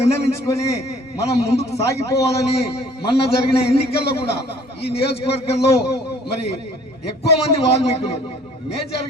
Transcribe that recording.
విన్నవించుకొని మనం ముందుకు సాగిపోవాలని మొన్న జరిగిన ఎన్నికల్లో కూడా ఈ నియోజకవర్గంలో మరి ఎక్కువ మంది వాల్మీకులు మేజర్.